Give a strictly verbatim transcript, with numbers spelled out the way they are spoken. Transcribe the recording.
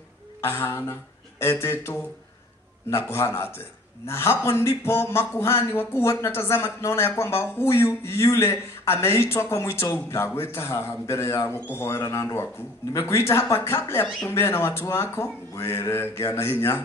Ahana etĩtwo na kũhana atĩa. Na hapo ndipo makuhani wakuu huwa tunatazama, tunaona ya kwamba huyu yule ameitwa kwa mwito upi. Ndagwĩta haha mbere ya gũkũhoera na andũ aku. Nimekuita hapa kabla ya kukuombea na watu wako. Ngwĩre gĩa na hinya.